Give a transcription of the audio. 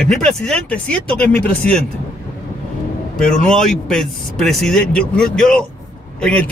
Es mi presidente, es cierto que es mi presidente. Pero no hay presidente. Yo en el